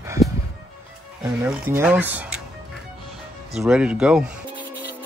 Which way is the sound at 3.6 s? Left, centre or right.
Centre.